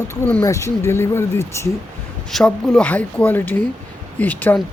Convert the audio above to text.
যতগুলো machine delivery দিচ্ছি সবগুলো high quality eastern.